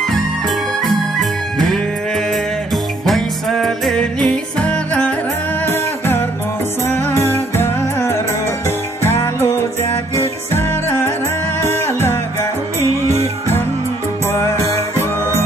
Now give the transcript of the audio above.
हे बैसले नि सारा गर्नु सागर, कालो ज्याकेट सारा लगाउने मन पर्यो।